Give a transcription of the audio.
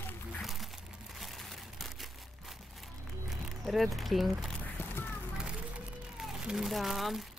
Red King. Da.